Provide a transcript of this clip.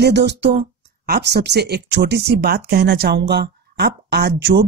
दोस्तों, आप सबसे एक छोटी सी बात कहना चाहूंगा। आप आज जो